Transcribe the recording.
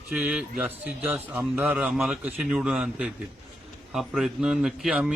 चे जास्तीत जास्त आमदार आम्हाला कसे निवडून आणता येतील हा प्रयत्न नक्की आम्ही.